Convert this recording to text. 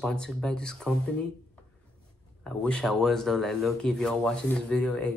Sponsored by this company. I wish I was though. Like, lowkey, if y'all watching this video, hey,